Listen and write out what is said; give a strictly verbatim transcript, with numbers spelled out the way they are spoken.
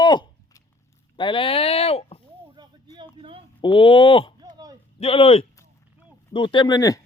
ได้แล้ว โอ้ดอกกระเจียวพี่น้อง โอ้ เยอะเลย เยอะเลย ดูเต็มเลยนี่